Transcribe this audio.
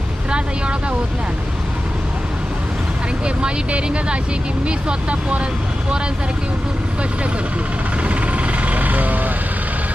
त्रास एवढा काय होत नाही आला, कारण की माझी डेअरिंगच अशी आहे की मी स्वतः पोरांसारखी उठून कष्ट करते. मग.